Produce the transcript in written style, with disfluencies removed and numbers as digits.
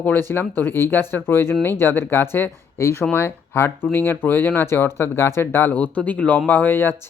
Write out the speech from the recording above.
করেছিলাম। তো এই গাছটার প্রয়োজন নেই। যাদের গাছে এই সময় হার্ড প্রুনিংয়ের প্রয়োজন আছে, অর্থাৎ গাছের ডাল অত্যধিক লম্বা হয়ে যাচ্ছে।